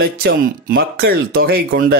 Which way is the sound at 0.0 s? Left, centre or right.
Right.